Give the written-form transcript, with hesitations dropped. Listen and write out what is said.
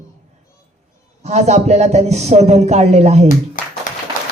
आज आपल्याला त्यांनी शोधून काढलेलं आहे.